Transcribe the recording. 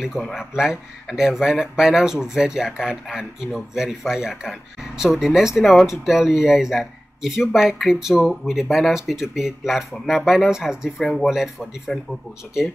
Click on apply, and then Binance will vet your account and verify your account. So the next thing I want to tell you here is that if you buy crypto with the Binance P2P platform, now Binance has different wallet for different purpose, okay?